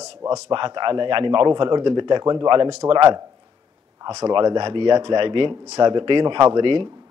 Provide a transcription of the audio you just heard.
وأصبحت على يعني معروفة الأردن بالتايكوندو على مستوى العالم. حصلوا على ذهبيات لاعبين سابقين وحاضرين.